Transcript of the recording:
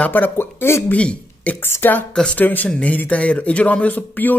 यहाँ पर आपको एक भी एक्स्ट्रा कस्टमाइजेशन नहीं देता है। ये जो रोम है दोस्तों प्योर।